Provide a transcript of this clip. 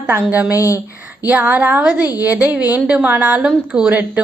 தங்கமே, யாராவது எதை வேண்டுமானாலும் கூறட்டும்.